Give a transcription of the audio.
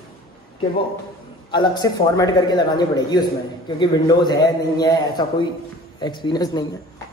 कि वो अलग से फॉर्मेट करके लगानी पड़ेगी उसमें, क्योंकि विंडोज़ है नहीं है, ऐसा कोई एक्सपीरियंस नहीं है।